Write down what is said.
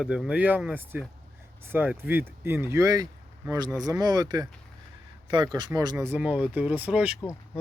В наявності. Сайт від in.ua можна замовити. Також можна замовити в розсрочку.